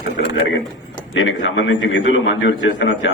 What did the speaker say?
జరిగింది. దీనికి సంబంధించి నిధులు మంజూరు చేసిన.